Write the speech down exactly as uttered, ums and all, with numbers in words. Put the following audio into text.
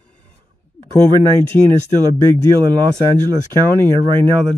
COVID nineteen is still a big deal in Los Angeles County, and right now the